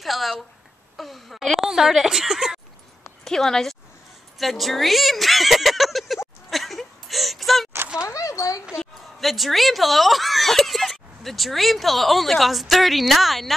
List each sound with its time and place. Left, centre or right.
0.0 s a sound: centre
0.9 s speech: centre
3.3 s speech: centre
6.5 s a sound: centre
8.0 s speech: left
8.7 s speech: centre